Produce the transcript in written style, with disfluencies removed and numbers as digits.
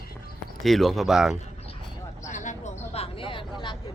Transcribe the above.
ที่หลวงพระบาง หารักหลวงพระบางเนี่ยที่รักอยู่